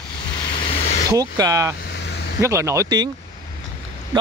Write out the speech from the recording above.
Thuốc rất là nổi tiếng.